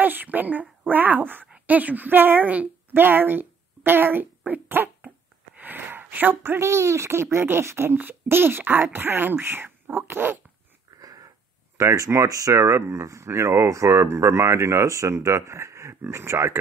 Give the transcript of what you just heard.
Husband, Ralph, is very, very, very protective. So please keep your distance. These are times, okay? Thanks much, Sarah, for reminding us, and I can.